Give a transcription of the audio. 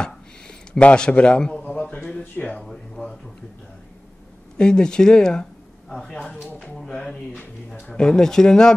باشە برام. غلطەکەی لە چییە؟ امرأة في الدار. ئەی نەکرەیە. ئاخی يعني وەکو لایەنی هینەکە. نەکرە.